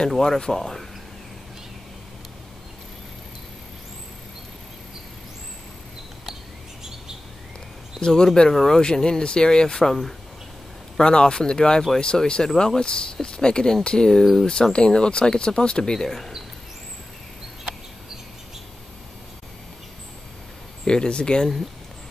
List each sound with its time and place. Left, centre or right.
0.2 s speech: centre
8.0 s speech: centre
9.8 s speech: centre
11.0 s speech: left
20.8 s speech: left